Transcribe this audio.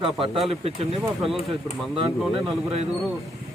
ఆ పట్టాలు ఇప్పించండి మా పిల్లలు. ఇప్పుడు మన దాంట్లోనే నలుగురు ఐదుగురు.